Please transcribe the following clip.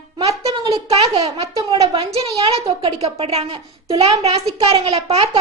மத்தவங்களுக்காக மத்தவங்களோட வஞ்சனையால தோற்கடிக்கப்படுறாங்க. துலாம் ராசிக்காரங்களை பார்த்தா.